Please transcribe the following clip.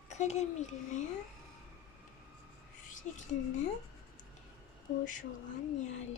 Kalem ile şu şekilde boş olan yerleri.